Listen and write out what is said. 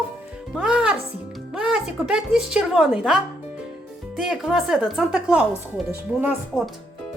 Марсік, Марсік, опять ніс червоний, да? Ти як у нас этот, Санта Клаус ходиш, бо у нас от.